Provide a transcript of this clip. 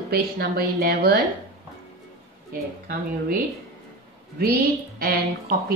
Page number 11. Okay, come you read. Read and copy.